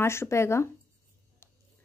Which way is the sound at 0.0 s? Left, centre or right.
Left.